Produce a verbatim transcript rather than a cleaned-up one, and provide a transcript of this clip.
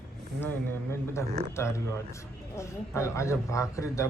નહીં નહીં, મેં બધા ઉતાર્યો આજ. હાલો, આજે ભાખરી.